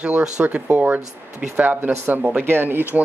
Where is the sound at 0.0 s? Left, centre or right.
Centre.